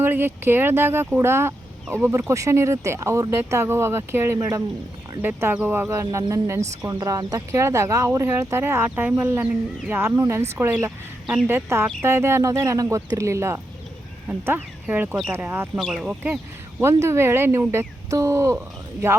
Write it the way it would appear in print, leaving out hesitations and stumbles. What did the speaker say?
ಗಳಿಗೆ ಕೇಳಿದಾಗ ಕೂಡ ಒಬ್ಬೊಬ್ಬರು ಕ್ವಶನ್ ಇರುತ್ತೆ. ಅವ್ರು ಡೆತ್ ಆಗೋವಾಗ ಕೇಳಿ ಮೇಡಮ್, ಡೆತ್ ಆಗೋವಾಗ ನನ್ನನ್ನು ನೆನೆಸ್ಕೊಂಡ್ರಾ ಅಂತ ಕೇಳಿದಾಗ ಅವ್ರು ಹೇಳ್ತಾರೆ, ಆ ಟೈಮಲ್ಲಿ ನನಗೆ ಯಾರನ್ನೂ ನೆನೆಸ್ಕೊಳ್ಳಿಲ್ಲ, ನನ್ನ ಡೆತ್ ಆಗ್ತಾಯಿದೆ ಅನ್ನೋದೇ ನನಗೆ ಗೊತ್ತಿರಲಿಲ್ಲ ಅಂತ ಹೇಳ್ಕೊತಾರೆ ಆತ್ಮಗಳು. ಓಕೆ, ಒಂದು ವೇಳೆ ನೀವು ಡೆತ್ತು ಯಾವ